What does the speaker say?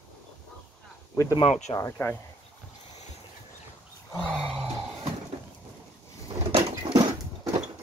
With the mulcher, okay.